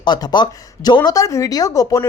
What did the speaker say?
অধ্যাপক। যৌনতার ভিডিও গোপন।